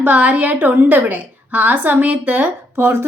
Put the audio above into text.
ഭാര്യയായിട്ടുണ്ട് ഇവിടെ. ആ സമയത്ത് പുറത്തു.